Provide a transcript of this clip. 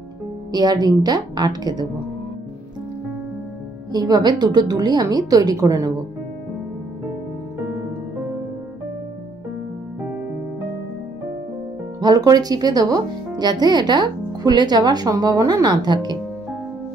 ইয়াররিংটা আটকে দেব। এইভাবে দুটো দুলি আমি তৈরি করে নেব। ভালো করে চিপে দেবো যাতে এটা খুলে যাওয়ার সম্ভাবনা না থাকে।